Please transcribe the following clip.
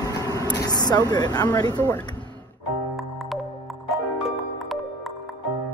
So good. I'm ready for work.